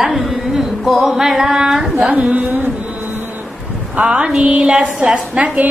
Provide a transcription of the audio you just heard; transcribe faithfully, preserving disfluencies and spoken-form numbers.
कोमलाङ्गम् आनीलश्लष्णके।